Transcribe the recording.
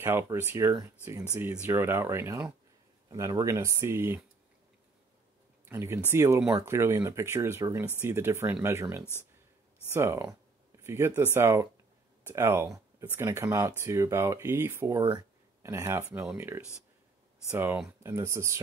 Calipers here, so you can see zeroed out right now. And then we're going to see, and you can see a little more clearly in the pictures, but we're going to see the different measurements. So if you get this out to L, it's going to come out to about 84.5 millimeters. So, and this is